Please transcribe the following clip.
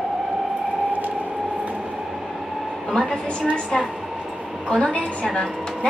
お待たせしました。この電車は。